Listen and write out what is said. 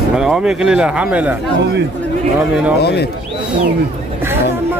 Mana amin qilinglar hammanglar. Amin. Amin, amin. Amin.